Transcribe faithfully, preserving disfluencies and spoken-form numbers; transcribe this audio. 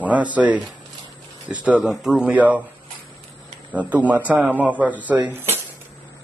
When I say this stuff done threw me off, done threw my time off, I should say.